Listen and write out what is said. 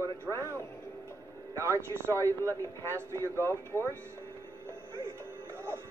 Going to drown. Now, aren't you sorry you didn't let me pass through your golf course? Hey, golf.